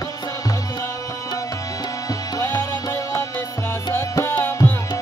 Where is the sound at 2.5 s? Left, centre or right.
Left.